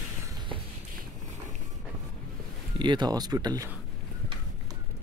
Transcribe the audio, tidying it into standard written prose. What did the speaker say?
ये था हॉस्पिटल।